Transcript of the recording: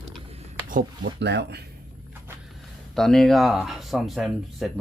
ครบหมดแล้ว ตอนนี้ก็ซ่อมแซมเสร็จ